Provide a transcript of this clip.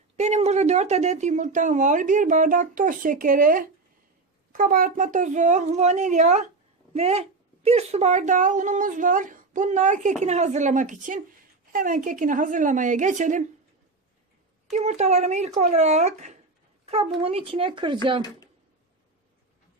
Benim burada 4 adet yumurtam var. 1 bardak toz şekeri, kabartma tozu, vanilya ve 1 su bardağı unumuz var. Bunlar kekini hazırlamak için. Hemen kekini hazırlamaya geçelim. Yumurtalarımı ilk olarak kabımın içine kıracağım.